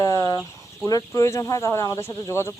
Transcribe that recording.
Pollute প্রয়োজন হয় তাহলে আমাদের সাথে যোগাযোগ।